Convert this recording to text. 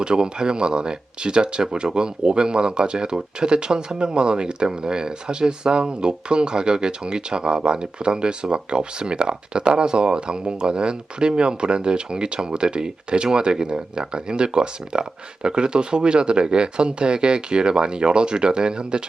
보조금 800만 원에 지자체 보조금 500만 원까지 해도 최대 1,300만 원이기 때문에 사실상 높은 가격의 전기차가 많이 부담될 수밖에 없습니다. 자, 따라서 당분간은 프리미엄 브랜드의 전기차 모델이 대중화되기는 약간 힘들 것 같습니다. 자, 그래도 소비자들에게 선택의 기회를 많이 열어주려는 현대차.